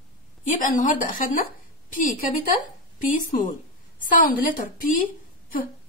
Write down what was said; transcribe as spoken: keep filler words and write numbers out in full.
يبقى النهارده اخدنا P capital، P small، sound letter P، P.